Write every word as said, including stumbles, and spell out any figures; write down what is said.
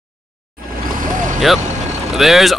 Yep. There's